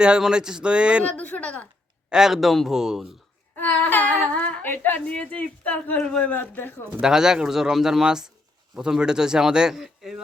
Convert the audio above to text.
হবে মনে হচ্ছে তুহিন? 200 টাকা। একদম ভুল। এটা নিয়ে যে ইফতার করবো এবার দেখো। দেখা যাক, রোজা রমজান মাস প্রথম ভিডিও চলছে আমাদের।